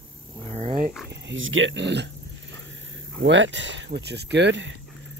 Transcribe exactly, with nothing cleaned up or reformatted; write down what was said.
All right, he's getting wet, which is good.